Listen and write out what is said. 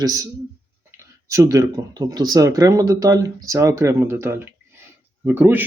Через цю дирку. Тобто це окрема деталь, ця окрема деталь. Викручуємо.